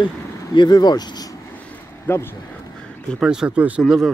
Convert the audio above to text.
Je wywozić. Dobrze. Proszę Państwa, to są nowe.